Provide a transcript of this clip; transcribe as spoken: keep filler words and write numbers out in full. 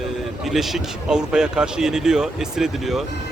Birleşik Avrupa'ya karşı yeniliyor, esir ediliyor.